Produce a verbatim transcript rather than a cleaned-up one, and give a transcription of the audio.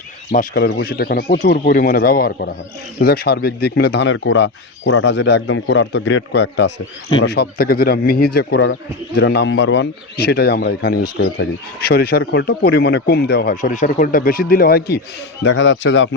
মাসকালের ভুসিটা এখানে প্রচুর পরিমাণে ব্যবহার করা হয়। তো যাক, সার্বিক দিক মিলে ধানের কোড়া, কোড়াটা যেটা একদম কোড়ার তো গ্রেড কয়েকটা আছে, আমরা সব থেকে যেটা মিহি যে কোড়া, যেটা নাম্বার ওয়ান, সেটাই আমরা এখানে ইউজ করে থাকি। সরিষার খোলটা পরিমাণে কম দেওয়া হয়। সরিষার খোলটা বেশি দিলে হয় কি, দেখা যাচ্ছে যে আপনার।